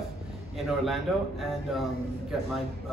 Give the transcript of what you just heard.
In Orlando and get my